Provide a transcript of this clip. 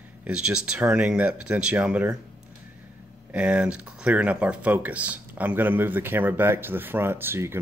Is just turning that potentiometer and clearing up our focus. I'm going to move the camera back to the front so you can